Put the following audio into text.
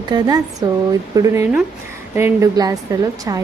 కదా. సో ఇప్పుడు నేను 2 గ్లాసులలో చాయ్.